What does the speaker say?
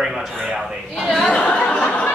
Very much a reality. You know?